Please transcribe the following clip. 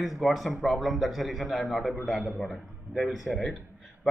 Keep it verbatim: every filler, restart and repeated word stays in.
Got some problem, that's the reason I am not able to add the product. They will say, right?